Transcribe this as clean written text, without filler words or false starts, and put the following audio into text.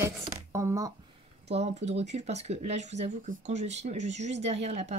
En main pour avoir un peu de recul parce que là je vous avoue que quand je filme, je suis juste derrière l'appareil.